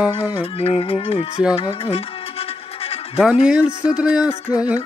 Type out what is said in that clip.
Mulți ani. Daniel să trăiască.